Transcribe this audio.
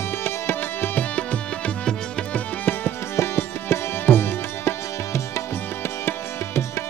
(no speech)